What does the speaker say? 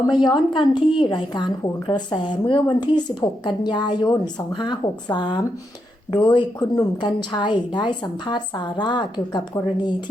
มาย้อนกันที่รายการโหนกระแสเมื่อวันที่ 16 กันยายน 2563 โดยคุณหนุ่มกรรชัยได้สัมภาษณ์ซาร่าเกี่ยวกับกรณีที่